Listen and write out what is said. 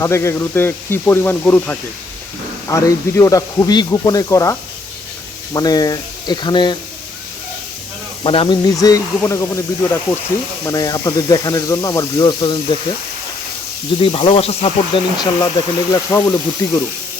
সাদেক এগ্রোতে কি পরিমাণ গরু থাকে। আর এই ভিডিওটা খুবই গোপনে করা, মানে এখানে মানে আমি নিজেই গোপনে গোপনে ভিডিওটা করছি, মানে আপনাদের দেখানোর জন্য, আমার ভিউয়ার্সরা যেন দেখে। যদি ভালোবাসা সাপোর্ট দেন ইনশাল্লাহ। দেখেন এগুলা সব হলো ভুট্টি গরু।